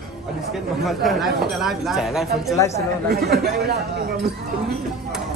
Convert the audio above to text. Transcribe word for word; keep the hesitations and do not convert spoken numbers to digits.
Live, live, live. Live, live, live.